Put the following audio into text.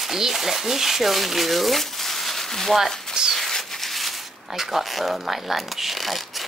Eat. Let me show you what I got for my lunch. I